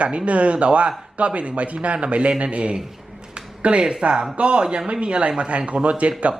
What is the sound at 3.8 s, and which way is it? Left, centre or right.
Speech, right.